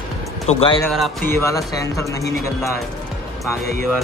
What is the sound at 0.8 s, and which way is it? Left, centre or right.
Speech, centre.